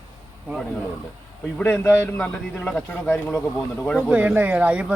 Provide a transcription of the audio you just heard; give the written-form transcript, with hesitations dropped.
പണികളുണ്ട്. അപ്പോൾ ഇവിടെ എന്തായാലും നല്ല രീതിയിലുള്ള കച്ചവടം കാര്യങ്ങളൊക്കെ പോകുന്നുണ്ട്, കുഴപ്പമില്ല. എന്നെ അയ്യപ്പ.